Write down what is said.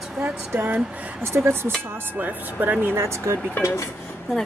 So that's done. I still got some sauce left, but I mean that's good because then I